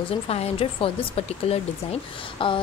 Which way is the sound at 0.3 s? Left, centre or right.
Centre.